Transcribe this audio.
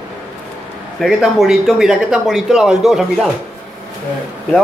Mira qué tan bonito, mira qué tan bonito la baldosa, mira. Mira.